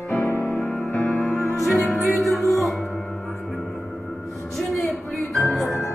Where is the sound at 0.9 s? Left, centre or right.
Left.